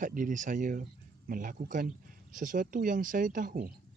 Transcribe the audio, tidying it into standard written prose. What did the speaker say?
Diri saya melakukan sesuatu yang saya tahu.